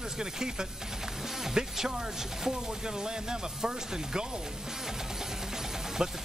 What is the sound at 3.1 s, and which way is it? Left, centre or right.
Speech, right.